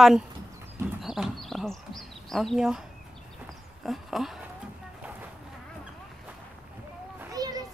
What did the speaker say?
อน เอา เหี่ยว เอา